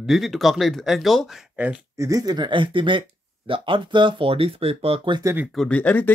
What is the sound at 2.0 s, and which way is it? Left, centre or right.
Speech, right.